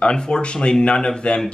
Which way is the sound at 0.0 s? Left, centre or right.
Left.